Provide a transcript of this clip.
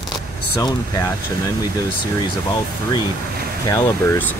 sewn patch, and then we did a series of all three calibers.